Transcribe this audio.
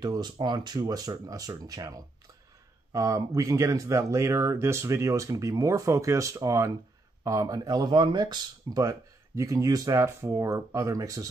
Those onto a certain channel. We can get into that later. This video is going to be more focused on an Elevon mix, but you can use that for other mixes